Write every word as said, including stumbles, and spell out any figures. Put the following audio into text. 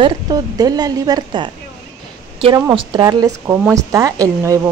Puerto de la Libertad. Quiero mostrarles cómo está el nuevo.